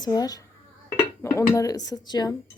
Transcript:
Var. Ve onları ısıtacağım.